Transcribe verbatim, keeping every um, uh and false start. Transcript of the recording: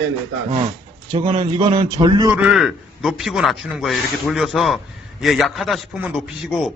어, 저거는 이거는 전류를 높이고 낮추는 거예요. 이렇게 돌려서 예, 약하다 싶으면 높이시고.